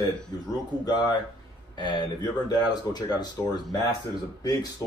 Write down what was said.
He was a real cool guy. And if you're ever in Dallas, go check out his store. It's massive. It's a big store.